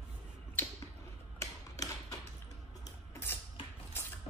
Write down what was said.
(no speech)